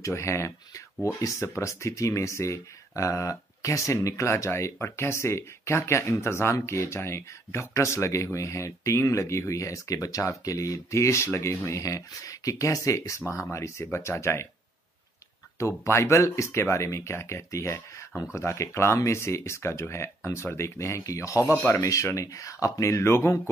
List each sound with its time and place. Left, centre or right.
0.0 s speech: left
15.6 s speech: left